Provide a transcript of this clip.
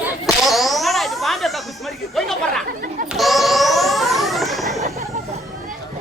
என்னடா இது பாம்பே கக்கூஸ் மாதிரி இருக்குது. போய்ங்க போடுறான்.